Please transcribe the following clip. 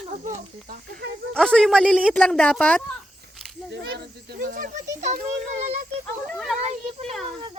Oh, so yung maliliit lang dapat? Minsan po, tita, may malalaki po. Wala, maliit lang.